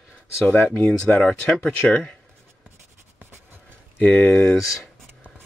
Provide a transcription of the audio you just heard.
So that means that our temperature is